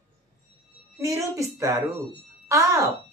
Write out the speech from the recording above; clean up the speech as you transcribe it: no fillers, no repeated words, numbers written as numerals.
నిరూపిస్తారు. ఆప్.